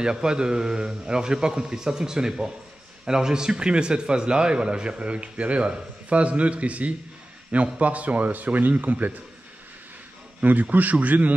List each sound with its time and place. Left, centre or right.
0.0 s a man's voice: centre; by 9.1 s right
10.4 s speech: right